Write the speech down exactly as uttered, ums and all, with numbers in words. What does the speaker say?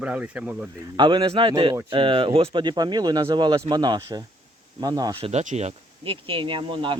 Бралися молоді. А ви не знаєте, е, Молодші всі. Господі помилуй, називалась Монаше. Монаше, да, чи як? Єктенія монах.